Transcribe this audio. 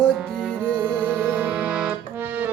তীরে।